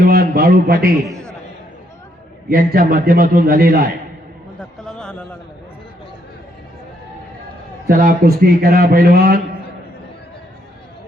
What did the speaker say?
पैलवान बाळू पाटील यांच्या माध्यमातून झालेला आहे. चला, कुस्ती करा पैलवान.